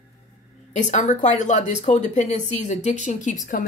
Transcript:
It's unrequited love. There's codependencies. Addiction keeps coming.